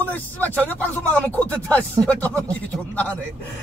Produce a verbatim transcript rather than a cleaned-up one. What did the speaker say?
오늘 씨발 저녁 방송만 하면 코트 다 씨발 떠넘기기 존나 하네.